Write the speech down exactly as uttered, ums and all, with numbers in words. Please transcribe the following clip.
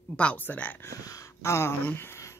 bouts of that. Um,